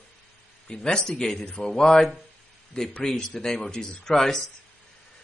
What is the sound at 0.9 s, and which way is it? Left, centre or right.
A man's voice, centre.